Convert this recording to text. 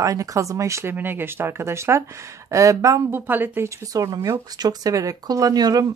Aynı kazıma işlemine geçti arkadaşlar. Ben bu paletle hiçbir sorunum yok. Çok severek kullanıyorum.